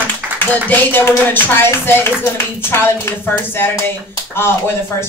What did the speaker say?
The date that we're going to try to set is going to be try to be the first Saturday or the first.